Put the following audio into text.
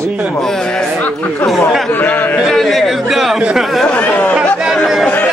Come on, man. Come on, man. That nigga's dumb.